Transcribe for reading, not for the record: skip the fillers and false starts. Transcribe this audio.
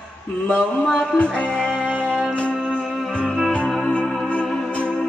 Màu mắt em.